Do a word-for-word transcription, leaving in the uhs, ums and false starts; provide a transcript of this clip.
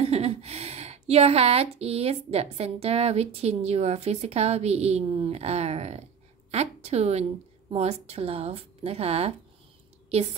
Your heart is the center within your physical being uh, attuned most to love นะคะ It.